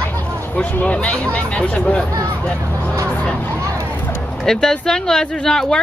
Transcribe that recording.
Push him up. Push him back. If those sunglasses aren't working.